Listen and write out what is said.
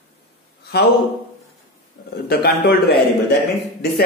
How the controlled variable, that means